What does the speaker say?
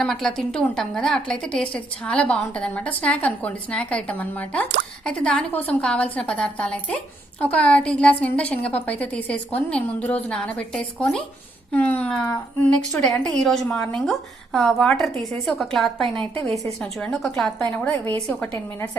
అట్లా తింటూ ఉంటాం కదా, అట్లయితే టేస్ట్ అయితే చాలా బాగుంటుంది అనమాట. స్నాక్ అనుకోండి, స్నాక్ ఐటమ్ అనమాట. అయితే దానికోసం కావాల్సిన పదార్థాలు అయితే ఒక టీ గ్లాస్ నిండా శనగపప్పు అయితే తీసేసుకొని నేను ముందు రోజు నానబెట్టేసుకొని నెక్స్ట్ డే అంటే ఈ రోజు మార్నింగ్ వాటర్ తీసేసి ఒక క్లాత్ పైన అయితే వేసేసిన చూడండి. ఒక క్లాత్ పైన కూడా వేసి ఒక 10 మినిట్స్.